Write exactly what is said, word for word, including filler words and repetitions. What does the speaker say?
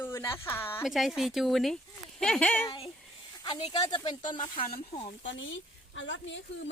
ดูนะคะ ไม่ใช่ซีจูนี่ ใช่อันนี้ก็จะเป็นต้นมะพร้าวน้ำหอม ตอนนี้อันรถนี้คือ